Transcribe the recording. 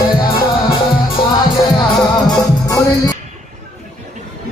आ गया।